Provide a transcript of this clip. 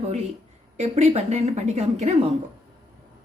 போலி எப்படி பண்ணுறேன்னு பண்ணி காமிக்கிறேன் வாங்க.